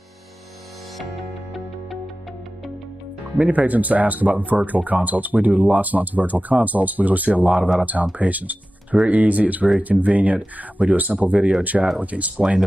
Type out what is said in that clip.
Many patients ask about virtual consults. We do lots and lots of virtual consults because we see a lot of out-of-town patients. It's very easy, it's very convenient. We do a simple video chat. We can explain the